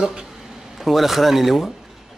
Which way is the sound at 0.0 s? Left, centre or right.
Centre.